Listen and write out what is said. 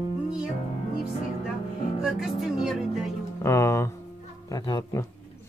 Нет, не всегда. Костюмеры дают. А, понятно.